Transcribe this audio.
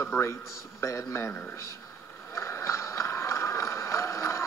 Celebrates bad manners.